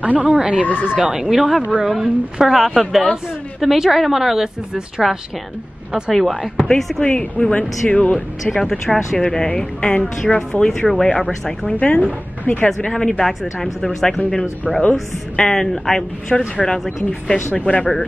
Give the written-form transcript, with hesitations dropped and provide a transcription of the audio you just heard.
I don't know where any of this is going. We don't have room for half of this. The major item on our list is this trash can. I'll tell you why. Basically, we went to take out the trash the other day and Keirra fully threw away our recycling bin because we didn't have any bags at the time, so the recycling bin was gross. And I showed it to her and I was like, can you fish like whatever